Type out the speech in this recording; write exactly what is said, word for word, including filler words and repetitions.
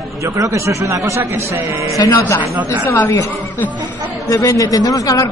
Yo creo que eso es una cosa que se, Se nota, se nota. Eso va bien. Depende, tendremos que hablar.